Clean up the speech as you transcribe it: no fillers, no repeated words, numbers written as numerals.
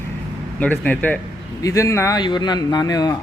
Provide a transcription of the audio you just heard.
ನೋಡಿ ಸ್ನೇಹಿತರೆ, ಇದನ್ನು ಇವ್ರನ್ನ ನಾನು.